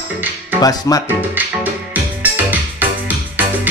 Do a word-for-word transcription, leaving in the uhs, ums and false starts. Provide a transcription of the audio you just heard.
Basmati.